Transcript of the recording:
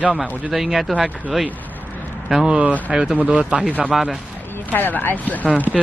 较嘛，我觉得应该都还可以。然后还有这么多杂七杂八的，已经开了吧，S。嗯，这。